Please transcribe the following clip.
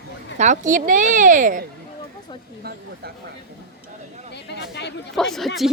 สาวกรีดเด้ พ่อสจี